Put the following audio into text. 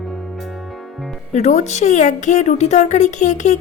রোজ সেই একঘেয়ে রুটি তরকারি খেয়ে খেয়ে।